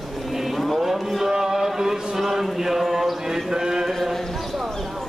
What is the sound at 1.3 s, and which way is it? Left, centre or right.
Mantra, centre.